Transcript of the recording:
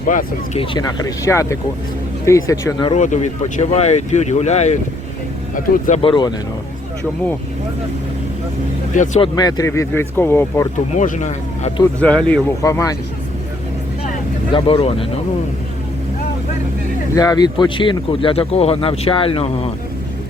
Басовський чи на Хрещатику тисячі народу відпочивають, п'ють, гуляють, а тут заборонено. Чому? 500 метрів від військового порту можна, а тут взагалі глухомань заборонено. Ну, для відпочинку, для такого навчального.